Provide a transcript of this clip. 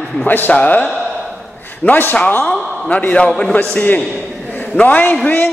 Nói sở, nói sỏ nó đi đâu với nói xiên, nói huyên.